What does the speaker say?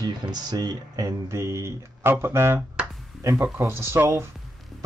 You can see in the output there, input calls the solve.